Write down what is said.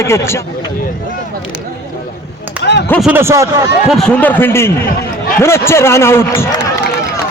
খুব সুন্দর শট, খুব সুন্দর ফিল্ডিং, মনে হচ্ছে রান আউট।